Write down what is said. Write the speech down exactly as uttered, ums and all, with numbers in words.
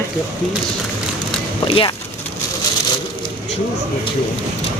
Get these. Yeah. Choose what you want.